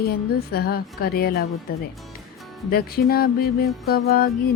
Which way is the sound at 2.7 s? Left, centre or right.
Left.